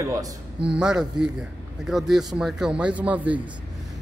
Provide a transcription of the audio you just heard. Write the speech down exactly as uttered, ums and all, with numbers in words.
Negócio. Maravilha. Agradeço, Marcão, mais uma vez.